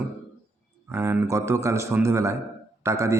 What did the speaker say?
And গতকাল সন্ধেবেলায় টাকা দিয়ে।